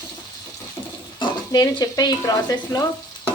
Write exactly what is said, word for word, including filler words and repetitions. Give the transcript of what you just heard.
నేను చెప్పే ఈ ప్రాసెస్లో.